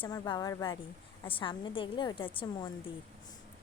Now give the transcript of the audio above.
আমার বাবার বাড়ি, আর সামনে দেখলে ওইটা হচ্ছে মন্দির।